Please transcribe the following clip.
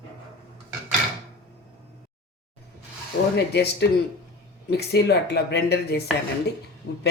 Only just మిక్సీలో అట్లా blender చేశానండి.